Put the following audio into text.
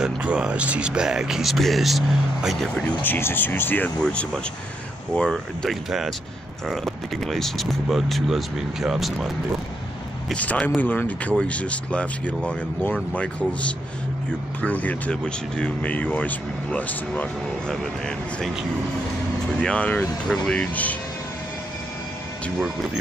Uncrossed. He's back. He's pissed. I never knew Jesus used the N-word so much. Or Dyke and Pats, Dick and Lacey spoof about two lesbian cops in modern day. It's time we learn to coexist, laugh, to get along. And Lorne Michaels, you're brilliant at what you do. May you always be blessed in rock and roll heaven. And thank you for the honor, the privilege to work with you.